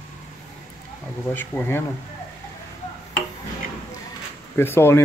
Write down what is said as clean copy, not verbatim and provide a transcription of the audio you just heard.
A água vai escorrendo. Pessoal,